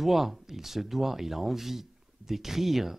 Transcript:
Il se doit, il a envie d'écrire.